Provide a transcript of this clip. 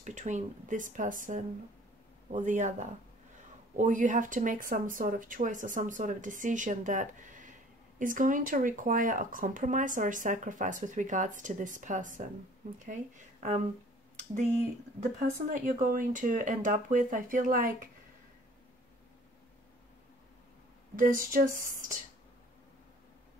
Between this person or the other. Or you have to make some sort of choice or some sort of decision that is going to require a compromise or a sacrifice with regards to this person, okay? The person that you're going to end up with, I feel like there's just